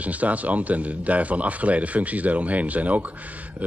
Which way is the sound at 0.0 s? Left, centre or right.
Right.